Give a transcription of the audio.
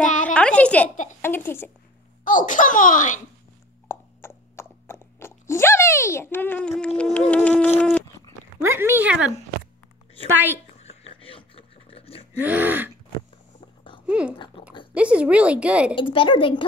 I want to taste it. I'm going to taste it. Oh, come on! Yummy! Let me have a bite. This is really good. It's better than